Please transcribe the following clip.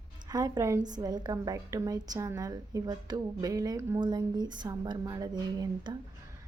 Hi friends, welcome back to my channel. ಇವತ್ತು ಬೇಳೆ ಮೂಲಂಗಿ ಸಾಂಬಾರು ಮಾಡೋದು ಹೇಗೆ ಅಂತ.